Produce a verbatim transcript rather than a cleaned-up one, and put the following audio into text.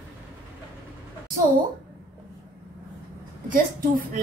So just two.